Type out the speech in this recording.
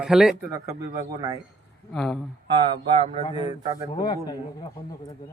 খালি প্রতিরক্ষা বিভাগও নাই। বা আমরা যে তাদেরকে বলবো।